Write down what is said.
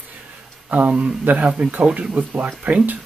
that have been coated with black paint.